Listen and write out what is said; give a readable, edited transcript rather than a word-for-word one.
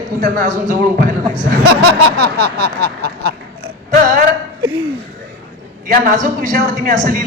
तू त्यांना अजून जवळून पाहिलं नाही. तर या नाजूक विषयावरती मी असं लिहिलं.